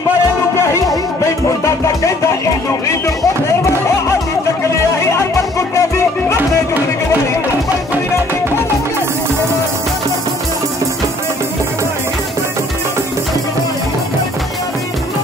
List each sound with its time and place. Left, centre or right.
1.2 s music: left
5.0 s music: left